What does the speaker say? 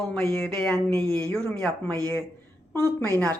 Olmayı, beğenmeyi, yorum yapmayı unutmayın.